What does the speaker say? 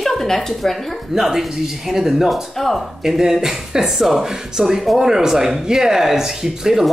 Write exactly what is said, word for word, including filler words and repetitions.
Take out the knife to threaten her? No, they just handed the note. Oh. And then, so so the owner was like, yeah, he played along.